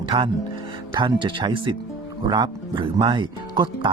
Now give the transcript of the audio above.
ท่าน ท่านจะใช้สิทธิ์รับหรือไม่ก็ตาม